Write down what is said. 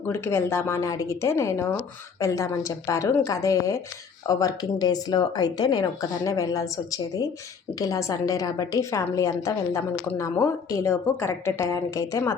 గుడికి వెళ్దామా అని అడిగితే నేను వెళ్దామని చెప్పారు. ఇంకా అదే వర్కింగ్ డేస్లో అయితే నేను ఒక్కదాన్నే వెళ్ళాల్సి వచ్చేది. ఇంక ఇలా సండే కాబట్టి ఫ్యామిలీ అంతా వెళ్దాం అనుకున్నాము. ఈలోపు కరెక్ట్ టయానికి అయితే మా